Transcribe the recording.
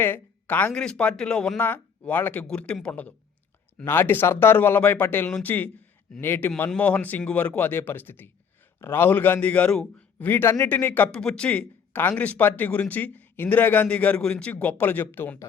కాంగ్రెస్ పార్టీలో ఉన్న వాళ్ళకి గుర్తింపు ఉండదు. నాటి సర్దార్ వల్లభాయ్ పటేల్ నుంచి నేటి మన్మోహన్ సింగ్ వరకు అదే పరిస్థితి. రాహుల్ గాంధీ గారు వీటన్నిటినీ కప్పిపుచ్చి కాంగ్రెస్ పార్టీ గురించి, ఇందిరాగాంధీ గారి గురించి గొప్పలు చెప్తూ ఉంటారు.